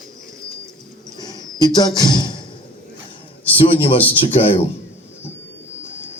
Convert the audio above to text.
І так, сьогодні вас чекаю.